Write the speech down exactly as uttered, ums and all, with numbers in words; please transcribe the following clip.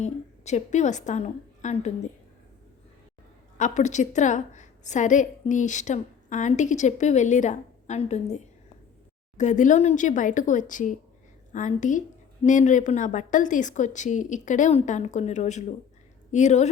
చెప్పి వస్తాను అంటుంది. అప్పుడు చిత్ర, సరే నీ ఇష్టం, ఆంటీకి చెప్పి వెళ్ళిరా అంటుంది. గదిలో నుంచి బయటకు వచ్చి, ఆంటీ నేను రేపు నా బట్టలు తీసుకొచ్చి ఇక్కడే ఉంటాను కొన్ని రోజులు. ఈరోజు.